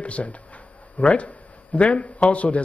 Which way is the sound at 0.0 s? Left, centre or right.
Left.